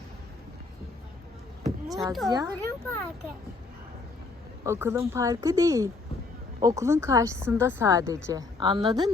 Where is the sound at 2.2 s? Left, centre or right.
Centre.